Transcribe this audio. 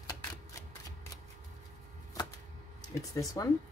It's this one.